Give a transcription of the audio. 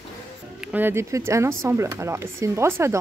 On a des petits, un ensemble. Alors, c'est une brosse à dents.